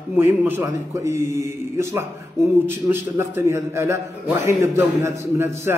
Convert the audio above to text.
المهم المشروع هذا يصلح ونقتني هذه الاله، ورايحين نبداو من هذه الساعة.